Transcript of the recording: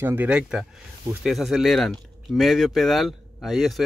Directa. Ustedes aceleran medio pedal, ahí estoy.